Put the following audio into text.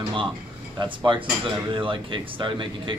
Mom. That sparked something. I really like cakes. Started making cakes.